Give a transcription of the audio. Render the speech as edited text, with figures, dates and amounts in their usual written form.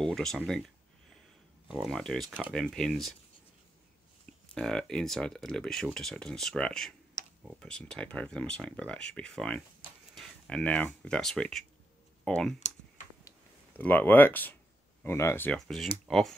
Board or something. What I might do is cut them pins inside a little bit shorter so it doesn't scratch, or put some tape over them or something, but that should be fine. And now with that switch on, the light works. Oh no, that's the off position. Off.